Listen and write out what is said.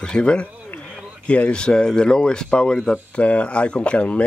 Receiver. Here is the lowest power that ICOM can